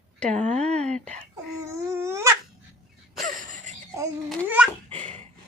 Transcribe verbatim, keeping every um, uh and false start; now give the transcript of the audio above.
Tata.